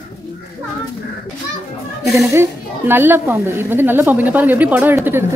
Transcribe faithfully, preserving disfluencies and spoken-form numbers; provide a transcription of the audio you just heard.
இது என்னது? நல்ல பாம்பு. இது வந்து நல்ல பாம்பு. இங்க பாருங்க எப்படி படம் எடுத்துட்டு இருக்கு.